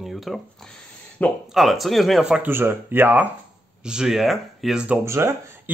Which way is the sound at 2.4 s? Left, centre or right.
Right.